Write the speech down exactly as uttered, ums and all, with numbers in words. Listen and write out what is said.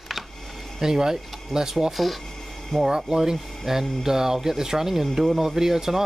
Anyway, less waffle, more uploading, and uh, I'll get this running and do another video tonight.